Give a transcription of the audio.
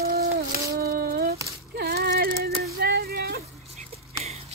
Oh, God in the bedroom.